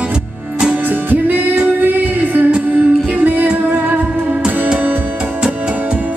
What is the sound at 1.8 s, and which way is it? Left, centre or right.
Music, right.